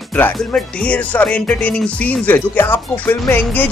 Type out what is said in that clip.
Track. Film में ढेर सारे एंटरटेनिंग सीन्स है जो कि आपको फिल्म में एंगेज।